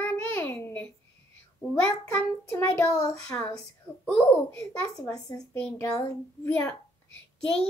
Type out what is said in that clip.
On in. Welcome to my dollhouse. Ooh, last of us doll. We are game.